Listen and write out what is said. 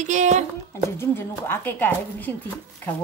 Jum jum ake ka hai bising thi.